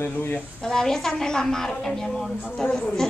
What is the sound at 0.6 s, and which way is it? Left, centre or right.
A woman's voice, centre.